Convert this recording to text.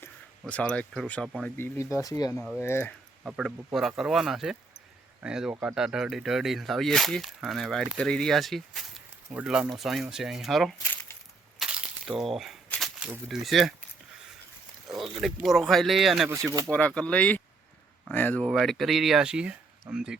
સાળા એક ફેરું સા પાણી પી લીધા છીએ અને હવે આપણે બપોરા કરવાના છે. અહીંયા જો કાંટા ઢળી ઢળીને લાવીએ છીએ અને વાડ કરી રહ્યા છીએ. વડલાનો સાયો છે અહીં સારો, તો એવું બધું છે. ઘડીક બોરો ખાઈ લઈએ અને પછી બપોરા કરી લઈએ. અહીંયા જો વાડ કરી રહ્યા છીએ આમથી.